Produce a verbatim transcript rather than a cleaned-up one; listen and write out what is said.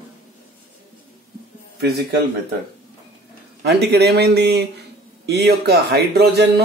Physical method అంటే ఇక్కడ ఏమైంది, ఈ యొక్క హైడ్రోజన్.